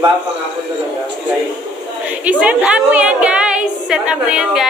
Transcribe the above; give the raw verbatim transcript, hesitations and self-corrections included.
Ba, pangako talaga, guys. I-set up mo yan, guys. Set up na yan, guys.